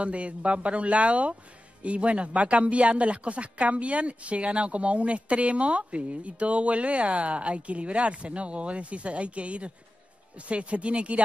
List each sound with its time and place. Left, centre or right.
0.0 s speech: right